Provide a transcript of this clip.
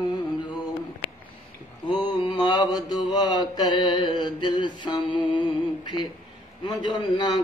ويو. هو ماءُ دعا ڪر دل سان مون کي، منهنجو.